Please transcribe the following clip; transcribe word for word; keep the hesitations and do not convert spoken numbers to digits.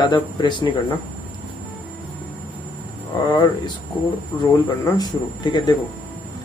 ज़्यादा प्रेस नहीं करना और इसको रोल करना शुरू, ठीक है। देखो।